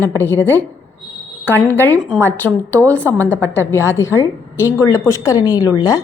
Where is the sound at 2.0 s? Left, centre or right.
Centre.